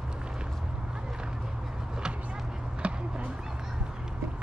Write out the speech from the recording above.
Hey, bud.